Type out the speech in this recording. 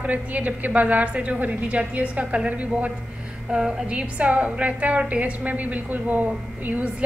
रहती है, जबकि बाज़ार से जो ख़रीदी जाती है उसका कलर भी बहुत अजीब सा रहता है और टेस्ट में भी बिल्कुल वो यूज़।